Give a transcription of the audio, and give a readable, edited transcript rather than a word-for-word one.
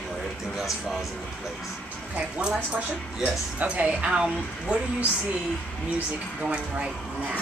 Everything else falls into place. Okay, one last question. Yes. Okay, where do you see music going right now?